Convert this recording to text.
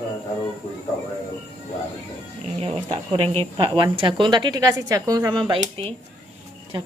Karo kuwi tok wae wareg. Ya wis tak goreng ke bakwan jagung. Tadi dikasih jagung sama Mbak Iti.